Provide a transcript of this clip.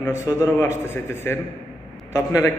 আপনারা সৌদি আরবে আসতে চাইতেছেন, তো আপনারা।